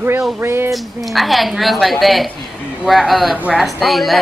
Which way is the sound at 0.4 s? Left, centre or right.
Right.